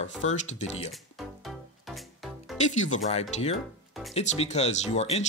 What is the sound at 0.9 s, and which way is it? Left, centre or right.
Music, centre.